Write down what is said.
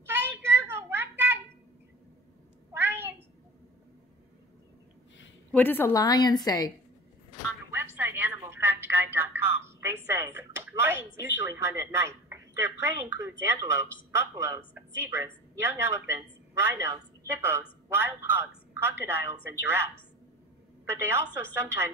Hey Google, what does lions? What does a lion say? On the website animalfactguide.com, they say, lions usually hunt at night. Their prey includes antelopes, buffaloes, zebras, young elephants, rhinos, hippos, wild hogs, crocodiles, and giraffes. But they also sometimes